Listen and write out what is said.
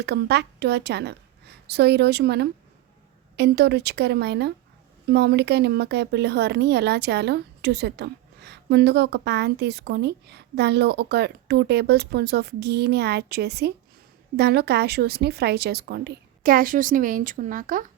Welcome back to our channel. So ఈరోజు మనం ఎంతో రుచికరమైన మామిడికాయ నిమ్మకాయ పులిహోరని ఎలా చేయాలో చూసేద్దాం. ముందుగా ఒక ప్యాన్ తీసుకొని దానిలో ఒక 2 టేబుల్ స్పూన్స్ ఆఫ్ గీని యాడ్ చేసి దానిలో క్యాష్యూస్ని ఫ్రై చేసుకోండి. క్యాష్యూస్ని వేయించుకున్నాక.